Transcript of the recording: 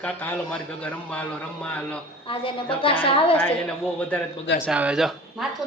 કાકા હાલો મારી ભેગા રમવા હાલો, રમવા હાલો. આજે એને બગાસા આવે છે. એને બહુ વધારે જ બગાસા આવે જો. માથું.